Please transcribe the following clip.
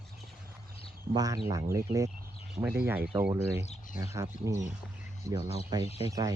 บ้านหลังเล็กๆ ไม่ได้ใหญ่โตเลยนะครับ นี่เดี๋ยวเราไปใกล้ๆ